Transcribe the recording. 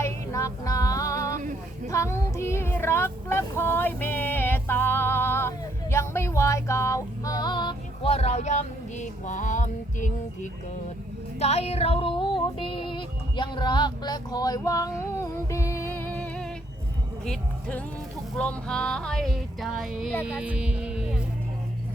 หนักหนา ทั้งที่รักและคอยเมตตา ยังไม่วายกล่าวหา ว่าเราย่ำยีความจริงที่เกิด ใจเรารู้ดี ยังรักและคอยหวังดี คิดถึงทุกลมหายใจ